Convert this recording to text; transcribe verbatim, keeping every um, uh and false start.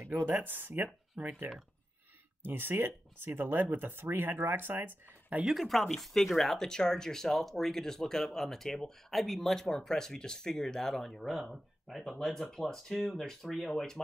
Go, that's, yep, right there. You see it? See the lead with the three hydroxides? Now you could probably figure out the charge yourself, or you could just look it up on the table. I'd be much more impressed if you just figured it out on your own, right? But lead's a plus two, and there's three O H.